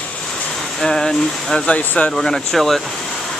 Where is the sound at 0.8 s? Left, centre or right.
Centre.